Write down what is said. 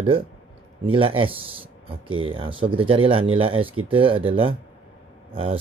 Nilai S. Okey, so kita carilah nilai S kita adalah.